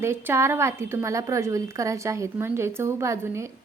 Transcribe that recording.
4 वाती तुम्हाला प्रज्वलित करायच्या आहेत, म्हणजे चहूबाजूने.